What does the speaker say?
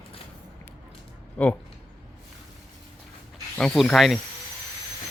โอ้ บังฝุ่นใครนี่